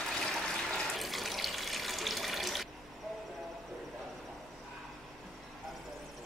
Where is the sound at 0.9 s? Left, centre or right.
Centre.